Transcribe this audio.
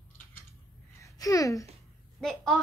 They all